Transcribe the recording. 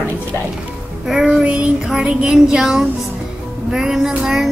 Today? We're reading Cardigan Jones. We're gonna learn.